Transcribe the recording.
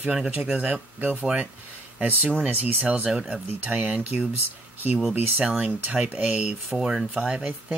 If you want to go check those out, go for it. As soon as he sells out of the Tyan cubes, he will be selling Type A 4 and 5, I think.